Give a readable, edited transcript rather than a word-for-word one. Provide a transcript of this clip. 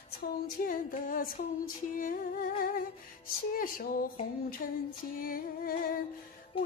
从前的从前，携手红尘间。